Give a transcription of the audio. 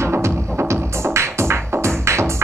(no speech)